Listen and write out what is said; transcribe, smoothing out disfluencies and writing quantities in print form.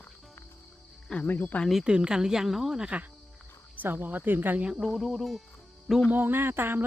ไม่รู้ป่านนี้ตื่นกันหรือยังเนาะนะคะสวตื่นกันหรือยังดูดูดู ดูมองหน้าตามเลย